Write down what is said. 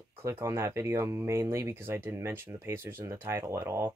Click on that video mainly because I didn't mention the Pacers in the title at all.